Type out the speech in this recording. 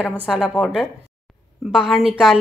गरम मसाला पाउडर बाहर निकाल।